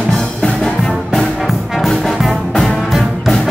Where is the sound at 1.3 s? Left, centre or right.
Centre.